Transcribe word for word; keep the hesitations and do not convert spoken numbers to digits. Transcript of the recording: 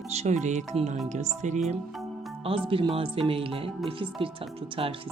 Şöyle yakından göstereyim. Az bir malzemeyle nefis bir tatlı tarifi.